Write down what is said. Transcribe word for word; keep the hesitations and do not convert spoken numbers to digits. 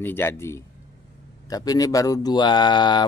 Ini jadi. Tapi ini baru dua.